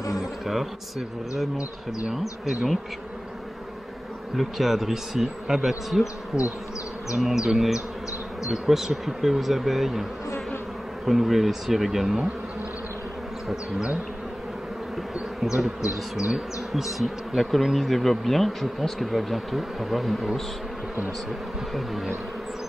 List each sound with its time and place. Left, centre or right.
0.5 s bee: centre
2.4 s speech: centre
4.4 s bee: centre
6.3 s speech: centre
7.2 s speech: centre
8.5 s bee: centre
11.1 s bee: centre
15.1 s bee: centre
21.7 s bee: centre